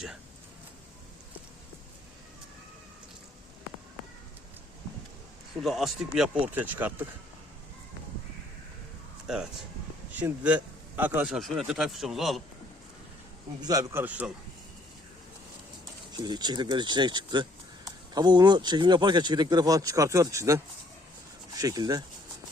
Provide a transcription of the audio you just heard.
Şurada asitik bir yapı ortaya çıkarttık. Evet. Şimdi de arkadaşlar şöyle detay fırçamızı alalım. Bunu güzel bir karıştıralım. Şimdi çekirdekler içine çıktı. Tabi bunu çekim yaparken çekirdekleri falan çıkartıyor içinden. Şu şekilde.